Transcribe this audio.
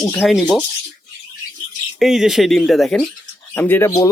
উঠাই নিব। এই যে সেই ডিমটা দেখেন, আমি যেটা বললাম।